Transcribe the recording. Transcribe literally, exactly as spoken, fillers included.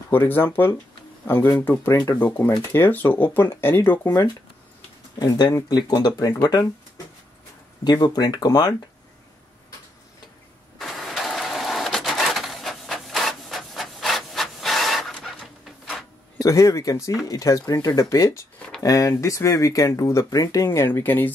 For example, I'm going to print a document here. So open any document and then click on the print button, give a print command. So here we can see it has printed a page, and this way we can do the printing and we can easily